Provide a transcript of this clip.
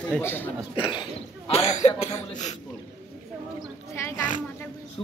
আর একটা কথা বলে শেষ করব।